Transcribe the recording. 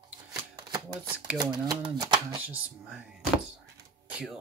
What's going on in the conscious mind? Kill.